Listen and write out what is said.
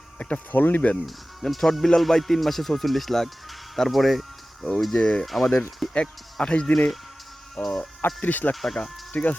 একটা ফল নেবেন। যেমন শর্ট বিলাল ভাই 3 মাসে 44 লাখ, তারপরে ওই যে আমাদের 28 দিনে 38 লাখ টাকা, ঠিক আছে।